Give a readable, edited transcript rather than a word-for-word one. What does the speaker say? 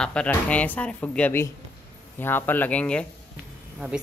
यहाँ पर रखे हैं सारे फुग्गे, अभी यहाँ पर लगेंगे। अभी।